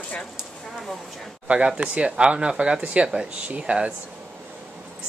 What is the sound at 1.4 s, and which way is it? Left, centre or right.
Speech, right.